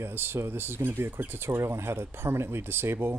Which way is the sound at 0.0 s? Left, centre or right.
Right.